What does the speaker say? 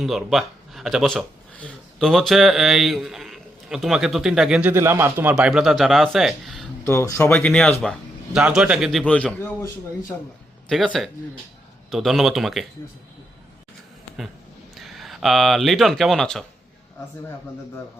সুন্দর, বাহ। আচ্ছা বসো। তো হচ্ছে এই তোমাকে তো তিনটা গেঞ্জি দিলাম, আর তোমার ভাই ব্রাদার যারা আছে তো সবাইকে নিয়ে আসবা, যার জয়টা গেঞ্জি প্রয়োজন। জি, অবশ্যই ভাই, ইনশাল্লাহ। ঠিক আছে, তো ধন্যবাদ তোমাকে। ঠিক আছে। লিটন, কেমন আছো? আছি ভাই, আপনাদের দয়া।